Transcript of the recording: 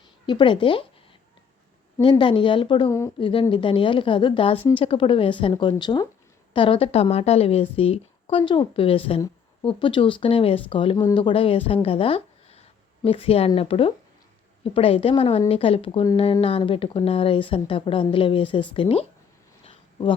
ఇప్పుడైతే నేను ధనియాల పొడి, ఇదండి ధనియాలు కాదు, దాల్చిన చెక్క పొడి వేసాను కొంచెం. తర్వాత టమాటాలు వేసి కొంచెం ఉప్పు వేసాను. ఉప్పు చూసుకునే వేసుకోవాలి, ముందు కూడా వేసాం కదా మిక్సీ ఆడినప్పుడు. ఇప్పుడైతే మనం అన్నీ కలుపుకున్న నానబెట్టుకున్న రైస్ అంతా కూడా అందులో వేసేసుకుని.